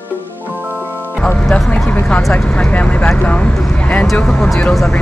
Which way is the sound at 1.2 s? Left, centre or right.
Centre.